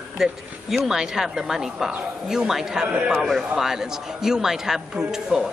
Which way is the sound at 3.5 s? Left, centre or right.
Centre.